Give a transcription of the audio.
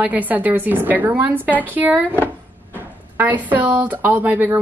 Like I said, there's these bigger ones back here. I filled all my bigger